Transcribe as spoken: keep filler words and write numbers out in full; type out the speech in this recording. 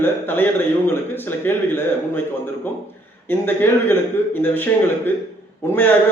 தலையிடுற இவங்களுக்கு சில கேள்விகளை முன்வைக்க வந்திருக்கும். இந்த கேள்விகளுக்கு, இந்த விஷயங்களுக்கு உண்மையாக.